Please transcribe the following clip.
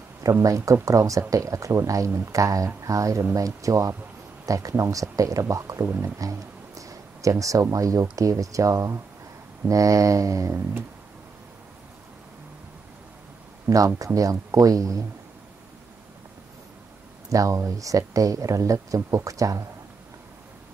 រមែងគ្រប់គ្រងសតិឲ្យខ្លួនឯងមិនកើត ហើយរមែងជាប់តែក្នុងសតិរបស់ខ្លួននឹងឯង។ ចឹងសូមឲ្យយោគាវចរណែនាំគ្នាអង្គុយដោយសតិរលឹកចំពោះខ្យល់។